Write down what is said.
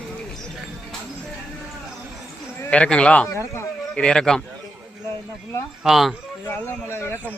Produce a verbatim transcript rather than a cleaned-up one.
இறக்குங்களா? இறக்கம். இது இறக்கம். இல்லை, என்ன ஃபுல்லாக? ஆ. இது அண்ணாமலை ஏற்றம்.